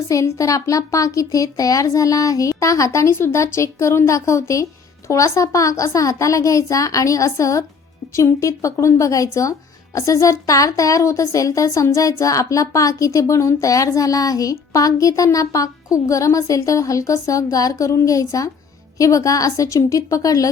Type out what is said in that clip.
असेल तर आपला पाक इथे तयार झाला आहे. आता हाताने सुद्धा चेक करून दाखवते. थोडासा पाक असा हाताला घ्यायचा आणि असं चिमटीत पकडून बघायचं. असं जर तार तयार होत असेल तर समजायचं आपला पाक इथे बनून तयार झाला आहे. पाक घेताना पाक खूप गरम असेल तर हलकसं गार करून घ्यायचा. हे बघा, असं चिमटीत पकडलं.